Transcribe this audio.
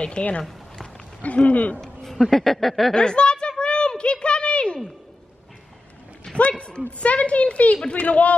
Canner. There's lots of room. Keep coming. It's like 17 feet between the wall.